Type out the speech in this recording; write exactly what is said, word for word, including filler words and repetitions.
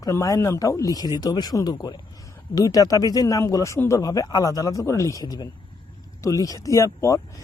আপনার মায়ের নামটাও লিখে দিতে হবে সুন্দর করে। দুইটা তাবিজের নামগুলো সুন্দরভাবে আলাদা আলাদা করে লিখে দিবেন। তো লিখে দেওয়ার পর।